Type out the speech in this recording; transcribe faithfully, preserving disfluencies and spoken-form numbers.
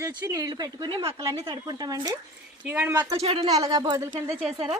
వచ్చి నీళ్లు పెట్టుకుని మొక్కలన్నీ తడుపుకుంటామండి. ఇక మొక్కలు చూడండి ఎలాగా బోధుల కింద చేశారో.